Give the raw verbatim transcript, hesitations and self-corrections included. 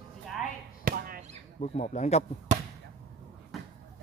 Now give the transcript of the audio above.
Bước một đẳng cấp.